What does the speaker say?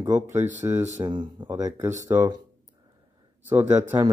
Go places and all that good stuff. So at that time.